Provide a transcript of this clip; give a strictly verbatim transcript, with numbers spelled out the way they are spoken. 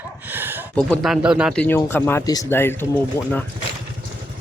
Pupuntahan daw natin yung kamatis dahil tumubo na.